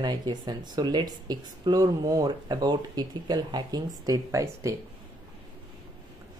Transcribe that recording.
Organization. So let's explore more about ethical hacking step by step.